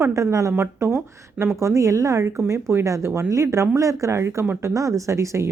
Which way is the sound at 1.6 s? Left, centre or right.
Right.